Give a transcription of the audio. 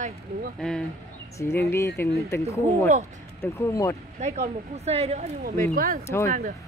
Đúng không? À, chỉ đường đi từng khu một, từng khu một. Đây còn một khu C nữa nhưng mà mệt quá không sang được.